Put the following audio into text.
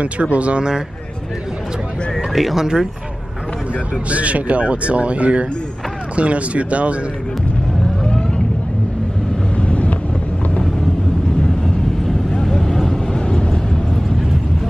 Turbos on there. 800. Let's check out what's all here. Clean S2000.